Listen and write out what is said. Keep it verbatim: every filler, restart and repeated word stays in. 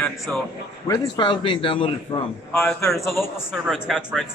So Where are these files being downloaded from? Uh, there's a local server attached right